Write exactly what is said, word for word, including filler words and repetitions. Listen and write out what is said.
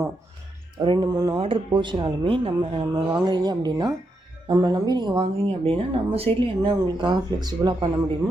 ரெண்டு மூணு ஆர்டர் போச்சுனாலுமே நம்ம நம்ம வாங்குறீங்க அப்படின்னா, நம்மளை நம்பி நீங்கள் வாங்குறீங்க அப்படின்னா, நம்ம சைடில் என்ன உங்களுக்காக ஃப்ளெக்சிபிளாக பண்ண முடியுமோ.